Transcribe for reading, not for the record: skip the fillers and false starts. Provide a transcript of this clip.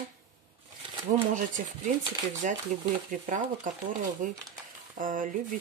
Вы можете, в принципе, взять любые приправы, которые вы любите.